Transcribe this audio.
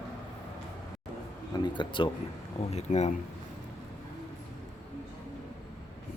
อันนี้กระจกนะ โอ้ เฮ็ดงาม